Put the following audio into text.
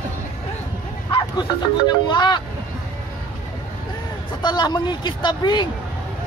Aku sesungguhnya muak setelah mengikis tebing.